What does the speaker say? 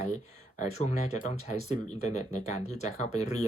ช่วงแรกจะต้องใช้ซิมอินเทอร์เน็ตในการที่จะเข้าไปเรียน